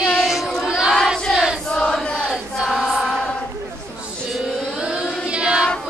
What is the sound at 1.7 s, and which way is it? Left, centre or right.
Chant, centre.